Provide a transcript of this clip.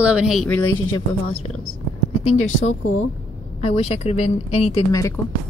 Love and hate relationship with hospitals. I think they're so cool. I wish I could have been anything medical.